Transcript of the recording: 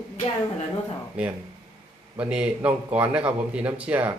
อย่างหั่นล่ะเนาะเฒ่า แม่น บัดนี้น้องกรนะครับผมที่น้ำเชียร์